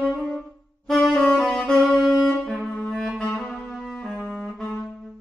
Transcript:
(no speech)